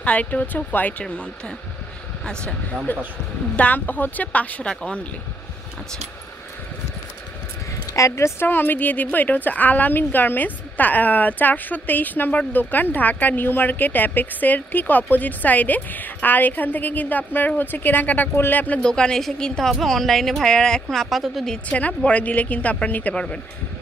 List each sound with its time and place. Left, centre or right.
0.0 s a woman's voice: left
2.2 s speech: centre
3.5 s a woman's voice: left
7.9 s speech: left
8.4 s a woman's voice: left
18.8 s speech: centre
21.6 s a woman's voice: left